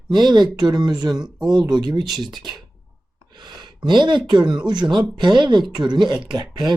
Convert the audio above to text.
N vektörümüzün olduğu gibi çizdik. N vektörünün ucuna P vektörünü ekle. P.